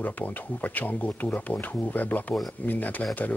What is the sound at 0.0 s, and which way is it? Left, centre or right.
Speech, left.